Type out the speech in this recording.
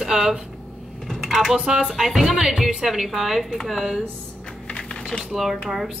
Of applesauce. I think I'm going to do 75 because it's just lower carbs.